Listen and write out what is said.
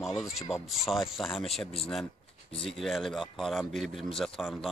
Olmalıdır ki, bax bu saytda həmişə bizlə bizi irəli aparan, bir-birimizə tanıdan.